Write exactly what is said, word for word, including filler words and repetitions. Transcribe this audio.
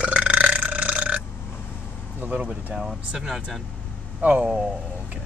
A little bit of talent. Seven out of ten. Oh, okay.